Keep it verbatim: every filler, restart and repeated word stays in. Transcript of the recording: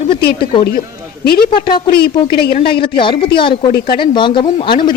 அறுபத்தி எட்டு கோடியும் நிதி பற்றாக்குறையை போக்கிட இரண்டாயிரத்தி அறுபத்தி ஆறு கோடி கடன் வாங்கவும் அனுமதி.